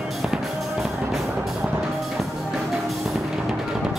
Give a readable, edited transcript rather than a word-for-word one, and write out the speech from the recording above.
(no speech)